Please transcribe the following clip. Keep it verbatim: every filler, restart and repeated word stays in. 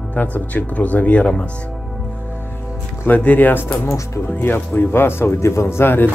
Uitați-vă ce grozăvie a rămas. Clădirea asta, nu știu, e a cuiva sau de vânzare.